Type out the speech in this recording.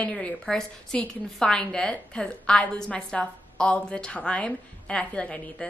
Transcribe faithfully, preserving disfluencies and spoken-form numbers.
Lanyard or your purse so you can find it, because I lose my stuff all the time and I feel like I need this.